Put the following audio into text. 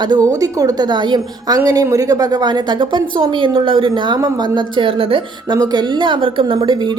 അത് ഓതിക്കൊടുത്തതായും അങ്ങനെ മുരുക ഭഗവാന് തകപ്പൻ സ്വാമി എന്നുള്ള ഒരു നാമം വന്നു ചേർന്നത് നമുക്കെല്ലാവർക്കും നമ്മുടെ വീഡിയോ.